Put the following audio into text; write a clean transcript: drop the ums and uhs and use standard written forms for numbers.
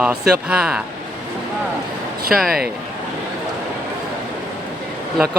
เสื้อผ้า ใช่ แล้วก็